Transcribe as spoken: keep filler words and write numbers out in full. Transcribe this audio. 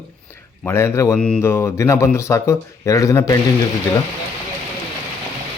ಮಳೆ ಅಂದರೆ ಒಂದು ದಿನ ಬಂದರೆ ಸಾಕು, ಎರಡು ದಿನ ಪೇಂಟಿಂಗ್ ಇರ್ತಿದ್ದಿಲ್ಲ.